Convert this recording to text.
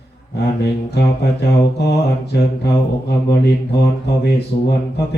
อันหนึ่งข้าพเจ้าขออัญเชิญท้าวองค์อมรินทร์ พระเวสสุวรรณ พระเ